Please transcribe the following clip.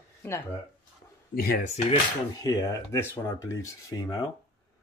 No. But yeah, see this one here, this one I believe is a female.